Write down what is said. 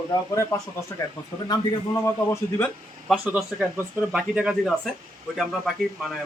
দেওয়ার পরে 510 টাকা অ্যাডভান্স করবেন। নাম, ঠিকানা, ফোন নাম্বার তো অবশ্যই দিবেন। 510 টাকা অ্যাডভান্স করে বাকি টাকা যেটা আছে ওইটা আমরা বাকি মানে।